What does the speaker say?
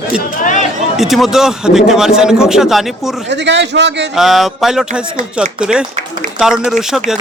ইতিমধ্যে দেখতে পাচ্ছেন Khoksa Janipur pilot high school চত্বরে তারুণ্যের উৎসব।